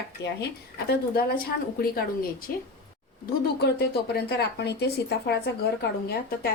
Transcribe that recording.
टाकते आहे. आता दुधाला छान उकळी काढून घ्यायची. दूध उकळते तोपर्यंत आपण इथे सीताफळाचा गर काढून घ्या. तर त्या